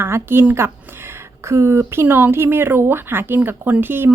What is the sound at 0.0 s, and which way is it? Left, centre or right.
A woman's voice, right.